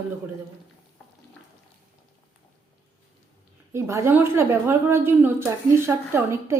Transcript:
বন্ধ করে দেবো। এই ভাজা মশলা ব্যবহার করার জন্য চাটনির স্বাদটা অনেকটাই।